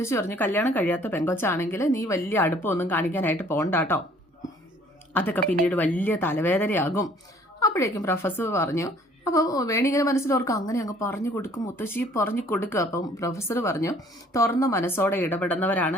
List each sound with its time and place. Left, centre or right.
0.0 s a woman's voice: centre
5.1 s a woman's voice: centre